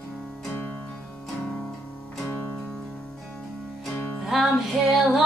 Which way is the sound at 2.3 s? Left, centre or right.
Left.